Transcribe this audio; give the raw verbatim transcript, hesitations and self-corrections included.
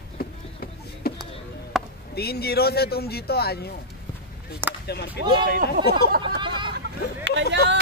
तीन जीरो से तुम जीतो आज यूं।